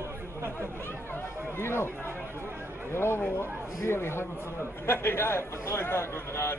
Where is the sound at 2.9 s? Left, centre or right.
Left.